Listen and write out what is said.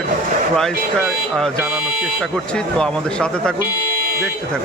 প্রাইসটা জানানোর চেষ্টা করছি, তো আমাদের সাথে থাকুন, দেখতে থাকুন।